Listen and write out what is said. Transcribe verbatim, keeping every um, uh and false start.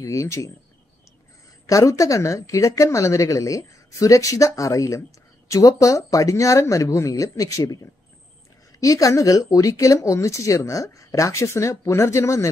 ചെയ്യുന്നു. കറുത്ത കണ്ണ് കിഴക്കൻ മലനിരകളിലെ സുരക്ഷിത അറയിലും ചുവപ്പ് പടിഞ്ഞാറൻ മരുഭൂമിയിലും നിക്ഷേപിക്കുന്നു. ഈ കണ്ണുകൾ ഒരിക്കലും ഒന്നിച്ചു ചേർന്ന് രാക്ഷസന് പുനർജന്മം.